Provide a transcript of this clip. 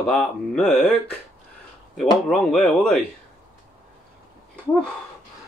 About Merc. They weren't wrong there, were they?